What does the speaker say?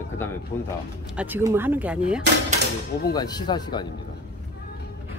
그 다음에 본사. 아, 지금은 하는 게 아니에요? 5분간 시사 시간입니다.